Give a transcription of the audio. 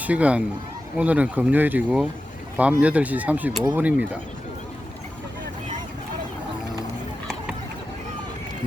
시간 오늘은 금요일이고 밤 8시 35분입니다.